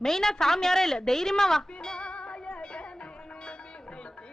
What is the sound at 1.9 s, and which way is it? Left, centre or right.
Music, left.